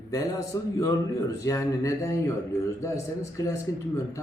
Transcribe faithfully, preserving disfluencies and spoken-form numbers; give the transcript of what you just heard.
Velhasıl yoruluyoruz. Yani neden yoruluyoruz derseniz Klatskin tümörünü.